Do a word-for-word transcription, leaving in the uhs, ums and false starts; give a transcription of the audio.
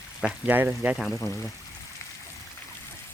ไปย้ายเลยย้ายถังไปฝั่งนู้นเลย